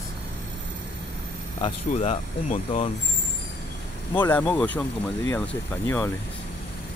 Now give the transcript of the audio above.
Ayuda un montón. Mola mogollón, como dirían los españoles.